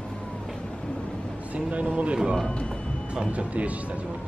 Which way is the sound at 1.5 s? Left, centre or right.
Right.